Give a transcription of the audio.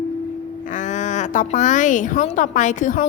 ต่อไปห้องต่อไปคือห้อง